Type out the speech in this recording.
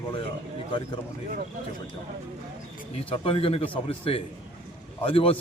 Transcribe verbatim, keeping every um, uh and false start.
ఇవాళ ఈ కార్యక్రమాన్ని చేపట్టాం. ఈ చట్టాన్ని కనుక సవరిస్తే ఆదివాసీ.